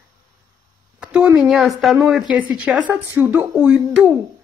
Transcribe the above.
Кто меня остановит? Я сейчас отсюда уйду.